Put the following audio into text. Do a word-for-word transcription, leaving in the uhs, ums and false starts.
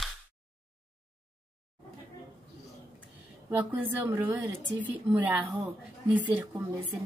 Bakunze bo mu Rubohero T V, muraho, nizere ko mumeze.